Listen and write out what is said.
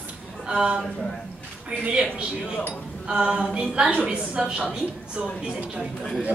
We really appreciate it. The lunch will be served shortly, so please enjoy.